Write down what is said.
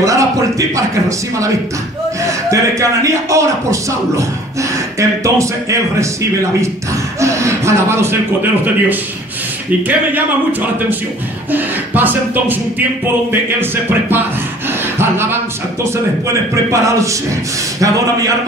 Orara por ti para que reciba la vista. Desde que Ananías ora por Saulo, entonces él recibe la vista. Alabado sea el Cordero de Dios. Y que me llama mucho la atención. Pasa entonces un tiempo donde él se prepara. Alabanza. Entonces después de prepararse, adora mi alma.